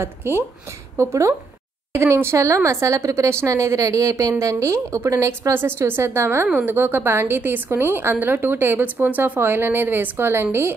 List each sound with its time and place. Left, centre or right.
0.0 s a woman's voice: right
0.9 s a woman's voice: right
5.6 s a woman's voice: right
6.4 s a woman's voice: right